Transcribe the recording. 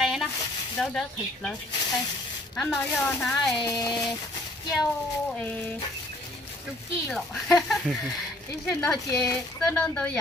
Đây nè, đâu đó thịt lợ đây nó nói do nó kêu tu chi lọ. Ý xin nó chị tôi nên tôi.